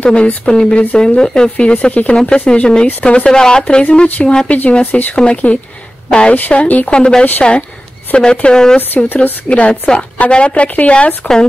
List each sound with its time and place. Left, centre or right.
0.0 s speech: left
4.5 s speech: left
8.7 s speech: left
9.5 s speech: left